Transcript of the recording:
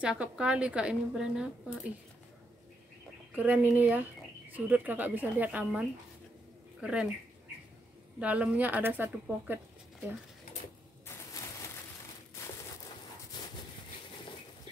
Cakep kali kak, ini brand apa? Ih, keren ini ya. Sudut kakak bisa lihat aman. Keren. Dalamnya ada satu pocket ya.